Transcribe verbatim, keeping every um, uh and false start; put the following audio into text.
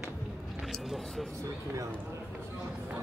Xsur xsur.